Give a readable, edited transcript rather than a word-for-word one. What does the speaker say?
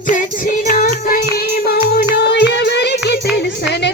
చచ్చినాక ఏమౌనో ఎవరికి తెలుసన.